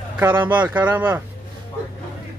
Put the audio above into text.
Caramba, caramba.